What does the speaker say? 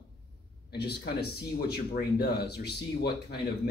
And just kind of see what your brain does or see what kind of